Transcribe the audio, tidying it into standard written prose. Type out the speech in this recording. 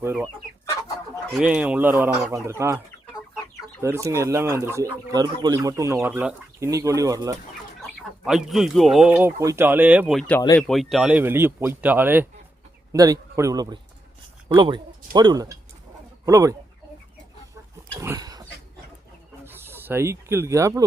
போயிடுவா. இவன் ஏன் உள்ளார வராமல் உட்காந்துருக்கான்? பெருசுங்க எல்லாமே வந்துருச்சு. கருப்பு கோழி மட்டும் இன்னும் வரல, கிண்ணி கோழி வரல. ஐயோ போயிட்டாலே போயிட்டாலே போயிட்டாலே வெளியே போயிட்டாலே. இந்தாடி போடி, உள்ள போடி, உள்ள போடி, போடி உள்ள, உள்ள போடி. சைக்கிள் கேப்பில்.